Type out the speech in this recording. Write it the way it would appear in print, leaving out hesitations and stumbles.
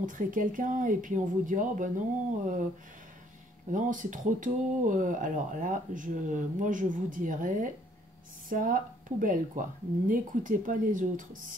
Quelqu'un et puis on vous dit oh ben non, non c'est trop tôt. Alors là, moi je vous dirais ça poubelle quoi. N'écoutez pas les autres.